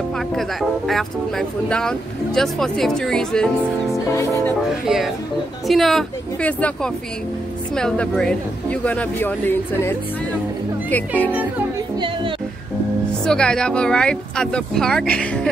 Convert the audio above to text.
Park because I have to put my phone down just for safety reasons. Yeah. Tina, face the coffee, smell the bread. You're gonna be on the internet. Keke. So guys, I've arrived at the park.